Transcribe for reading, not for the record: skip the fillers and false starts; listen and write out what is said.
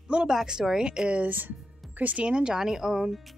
Little backstory is Christine and Johnny own